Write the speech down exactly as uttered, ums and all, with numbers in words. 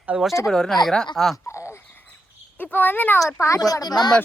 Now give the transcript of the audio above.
அது உடச்சிட்டு போயிடுவாருன்னு நினைக்கிறேன். ஆ. இப்போ வந்து நான் ஒரு பாட்டு பாட நம்ம.